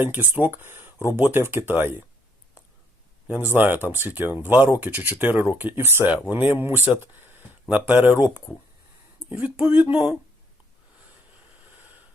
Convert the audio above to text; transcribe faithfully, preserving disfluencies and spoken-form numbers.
Строк роботи в Китаї. Я не знаю, там скільки, два роки чи чотири роки, і все. Вони мусять на переробку. І відповідно.